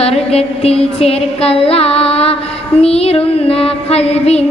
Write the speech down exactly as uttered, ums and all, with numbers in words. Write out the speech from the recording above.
സ്വർഗത്തിൽ ചേർക്കല്ല നീറുന്ന ഖൽബിൻ.